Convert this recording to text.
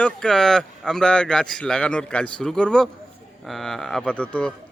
আমরা গাছ লাগানোর কাজ শুরু করব। আপাতত।